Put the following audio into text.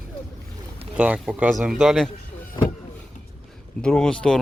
Так, показуємо далі. Другу сторону.